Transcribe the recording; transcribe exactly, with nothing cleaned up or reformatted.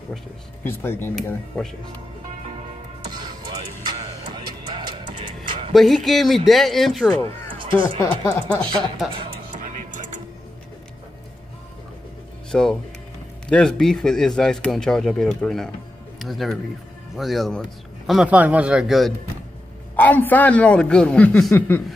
Watch this. We just play the game together. Watch this. But he gave me that intro. So, there's beef with Izaisko and Charge Up eight oh three now. There's never beef. What are the other ones? I'm gonna find ones that are good. I'm finding all the good ones.